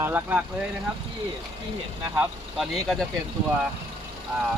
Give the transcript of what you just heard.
หลักๆเลยนะครับที่เห็นนะครับ ตอนนี้ก็จะเป็นตัว